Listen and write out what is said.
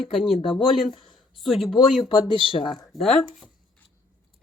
Недоволен судьбою падишах, да?